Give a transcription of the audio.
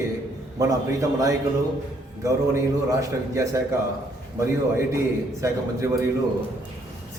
మన ప్రీతమ నాయకులు, గౌరవనీయులు, రాష్ట్ర విద్యాశాఖ మరియు IT శాఖ మంత్రివర్యులు.